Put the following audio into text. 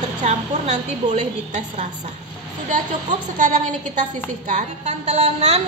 Tercampur nanti boleh dites rasa. Sudah cukup, sekarang ini kita sisihkan. Siapkan telenan.